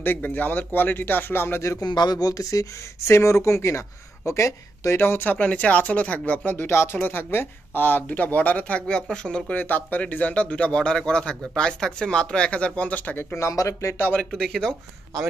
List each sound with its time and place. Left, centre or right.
0.0 s speech: left
3.1 s speech: left
4.9 s speech: left
5.2 s speech: left
6.4 s speech: left; by 9.4 s centre
9.5 s speech: left
13.2 s speech: left
14.3 s speech: centre